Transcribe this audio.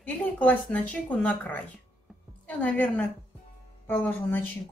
Или класть начинку на край. Я, наверное, положу начинку.